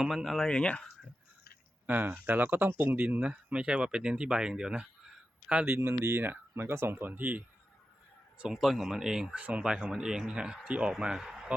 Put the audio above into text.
มันอะไรอย่างเงี้ย แต่เราก็ต้องปรุงดินนะไม่ใช่ว่าเป็นเน้นที่ใบอย่างเดียวนะ ถ้าดินมันดีเนี่ยมันก็ส่งผลที่ ทรงต้นของมันเองทรงใบของมันเองนี่ฮะที่ออกมาก็